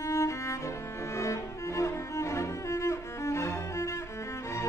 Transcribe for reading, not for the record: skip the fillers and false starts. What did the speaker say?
(no speech)